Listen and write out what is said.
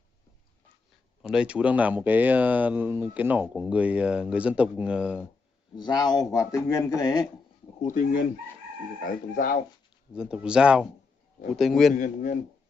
Còn đây chú đang làm một cái nỏ của người dân tộc Dao và Tây Nguyên cái này ấy, khu Tây Nguyên, cả dân tộc Dao. Dân tộc Dao, khu Tây Nguyên. Nguyên.